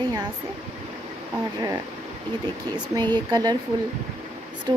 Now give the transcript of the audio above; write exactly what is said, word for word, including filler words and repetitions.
यहाँ से। और ये देखिए इसमें ये कलरफुल।